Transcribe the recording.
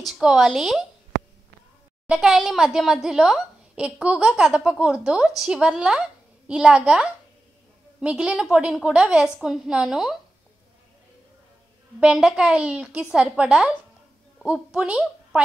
ఇచ్చుకోవాలి. బెండకాయల్ని మధ్య మధ్యలో ఎక్కువగా కదపకూడదు. చివర్ల ఇలాగా మిగిలిన పొడిని కూడా వేసుకుంటున్నాను. బెండకాయలకి సరిపడా ఉప్పుని.